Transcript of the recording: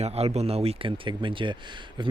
Albo na weekend, jak będzie w